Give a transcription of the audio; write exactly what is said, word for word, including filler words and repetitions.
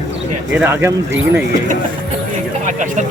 এর আগে আমি দেখি নাই।